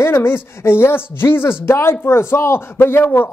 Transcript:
Enemies. And yes, Jesus died for us all, but yet we're